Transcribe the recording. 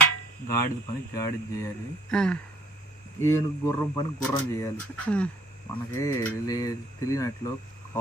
గాడిద పని గాడిద చేయాలి, ఏనుగు గుర్రం పని గుర్రం చేయాలి. మనకి తెలియనట్లు.